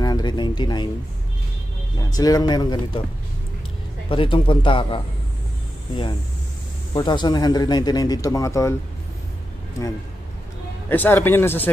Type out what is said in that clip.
999. Yan. Sila lang meron ganito. Pati itong Pontaka. Yan. 4,999 dito mga tol. Yan. SRP niya nasa